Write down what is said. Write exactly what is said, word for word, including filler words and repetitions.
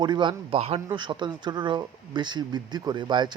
পরিমাণ বাহান্ন শতাংশেরও বেশি বৃদ্ধি করে বায়ু।